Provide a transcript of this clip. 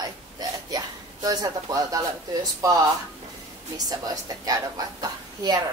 Laitteet. Ja toiselta puolelta löytyy spa, missä voi sitten käydä vaikka.